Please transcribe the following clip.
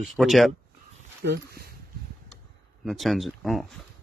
Watch out. Good. That turns it off.